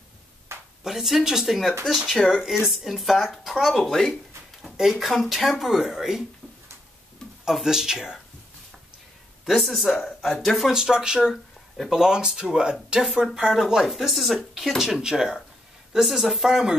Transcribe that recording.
But it's interesting that this chair is, in fact, probably a contemporary of this chair. This is a different structure. It belongs to a different part of life. This is a kitchen chair. This is a farmer's.